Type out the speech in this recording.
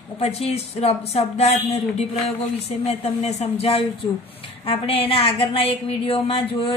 પછી શબ્દાર્થ ને રૂઢિપ્રયોગો વિશે મેં તમને સમજાવ્યું છું. આપણે એના આગળના એક વિડીયોમાં જોયો.